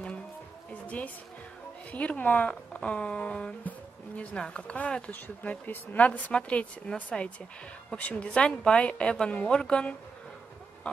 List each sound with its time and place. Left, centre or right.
0.8 s a woman's voice: left